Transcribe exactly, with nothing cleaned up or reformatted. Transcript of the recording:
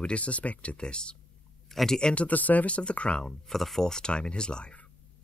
Nobody suspected this, and he entered the service of the crown for the fourth time in his life.